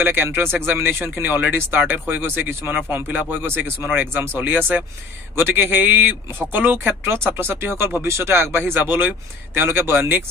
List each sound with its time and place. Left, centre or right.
0.0 s a man's voice: right